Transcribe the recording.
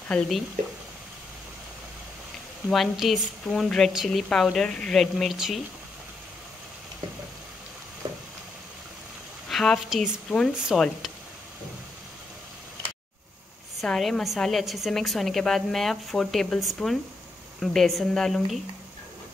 हल्दी, 1 teaspoon red chilli powder, red मिर्ची, half teaspoon salt. सारे मसाले अच्छे से मिक्स होने के बाद मैं अब 4 टेबलस्पून बेसन डालूंगी।